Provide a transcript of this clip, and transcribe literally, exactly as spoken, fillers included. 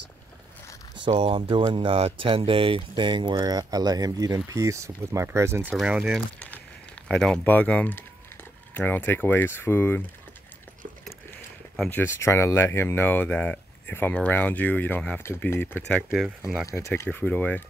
So I'm doing a ten day thing where I let him eat in peace with my presence around him. I don't bug him. I don't take away his food. I'm just trying to let him know that if I'm around you, you don't have to be protective. I'm not gonna take your food away.